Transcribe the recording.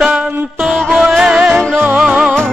Tanto bueno.